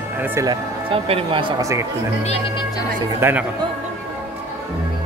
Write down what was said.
Ano sila? Saan pwede pumasok? Sige, ito na. Sige, daan ako.